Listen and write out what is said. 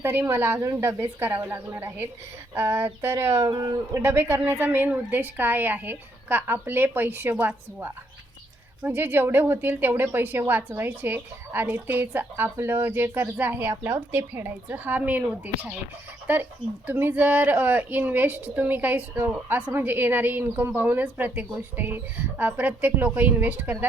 तरी मला अजून डबेच करावं लागणार आहेत. तर डबे करण्याचा मेन उद्देश काय आहे का, आपले पैसे वाचवा. म्हणजे जेवढे होतील तेवढे पैसे वाचवायचे आणि तेच आपलं जे कर्ज आहे आपल्यावर ते फेडायचं, हा मेन उद्देश आहे. तर तुम्ही जर इन्व्हेस्ट तुम्ही काही असं म्हणजे येणारी इन्कम पाहूनच प्रत्येक गोष्ट आहे, प्रत्येक लोक इन्व्हेस्ट करतात.